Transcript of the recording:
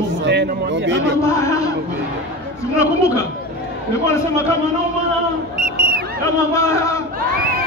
Kama mbaya. Si mnakumbuka? Nilikuwa nasema kama noma, kama mbaya.